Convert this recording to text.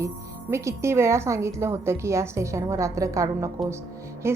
मी किती वेळा सांगितलं होतं की या स्टेशनवर रात्र काढू नकोस. हे.